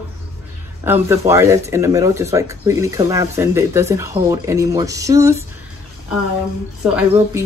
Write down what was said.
The bar that's in the middle just like completely collapsed and it doesn't hold any more shoes. So I will be